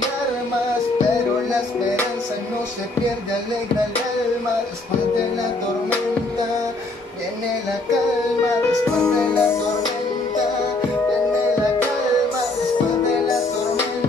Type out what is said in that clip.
Armas, pero la esperanza no se pierde, alegra el alma. Después de la tormenta viene la calma, después de la tormenta viene la calma, después de la tormenta.